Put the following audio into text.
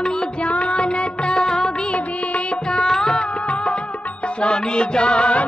जानता विवेका। स्वामी जान।